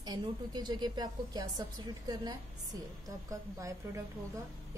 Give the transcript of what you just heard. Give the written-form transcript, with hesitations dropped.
NO2 के जगह पे आपको क्या सब्स्टिट्यूट करना है, Cl, तो आपका बाय प्रोडक्ट होगा।